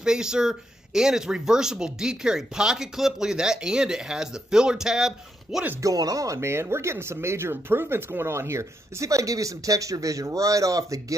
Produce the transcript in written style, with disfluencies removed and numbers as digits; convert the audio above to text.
Spacer, and it's reversible deep carry pocket clip. Look at that, and it has the filler tab. What is going on, man? We're getting some major improvements going on here. Let's see if I can give you some texture vision right off the get.